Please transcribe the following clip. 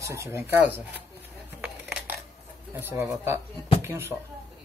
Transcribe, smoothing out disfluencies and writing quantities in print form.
Se tiver em casa, aí você vai botar um pouquinho só.